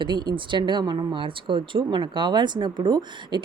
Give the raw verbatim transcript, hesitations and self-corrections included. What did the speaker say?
ఇన్స్టెంట్గా మనం మార్చుకోవచ్చు. మనకు కావాల్సినప్పుడు.